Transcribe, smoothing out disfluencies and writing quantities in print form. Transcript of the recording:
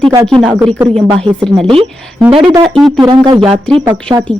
ನಾಗರಿಕರು ಎಂಬ ಹೆಸರಿನಲ್ಲಿ ನಡೆದ ಈ ತಿರಂಗ ಯಾತ್ರೆ ಪಕ್ಷಾತೀತ.